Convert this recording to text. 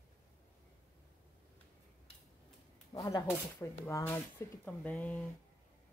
Guarda-roupa foi doado, isso aqui também.